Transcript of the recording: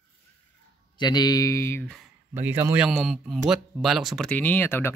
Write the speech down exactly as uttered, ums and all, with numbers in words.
Jadi bagi kamu yang membuat balok seperti ini atau dak.